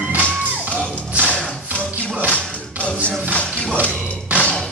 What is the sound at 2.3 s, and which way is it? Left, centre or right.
Music, left.